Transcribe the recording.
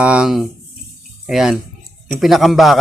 Ayan, yung pinakang bakal.